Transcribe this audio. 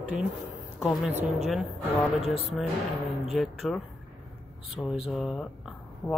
Cummins engine, valve adjustment and injector. So is a.